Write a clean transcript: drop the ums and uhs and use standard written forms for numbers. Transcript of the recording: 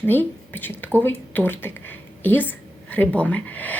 Печінковий тортик із грибами.